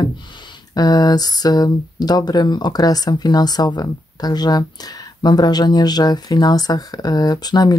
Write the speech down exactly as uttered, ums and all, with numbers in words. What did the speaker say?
z dobrym okresem finansowym. Także mam wrażenie, że w finansach, przynajmniej